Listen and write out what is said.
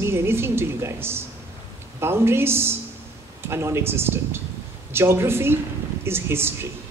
Mean anything to you guys? Boundaries are non-existent. Geography is history.